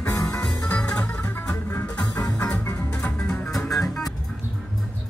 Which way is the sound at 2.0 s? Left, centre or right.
Left.